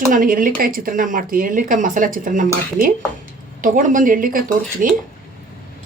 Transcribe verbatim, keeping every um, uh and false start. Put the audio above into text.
ನಾನು ಎರಳಿಕಾಯಿ ಚಿತ್ರಾನ್ನ ಮಾಡ್ತೀನಿ, ಎರಳಿಕಾಯಿ ಮಸಾಲೆ ಚಿತ್ರಾನ್ನ ಮಾಡ್ತೀನಿ. ತೊಗೊಂಡು ಬಂದು ಎಳ್ಳಿಕಾಯಿ ತೋರಿಸ್ತೀನಿ.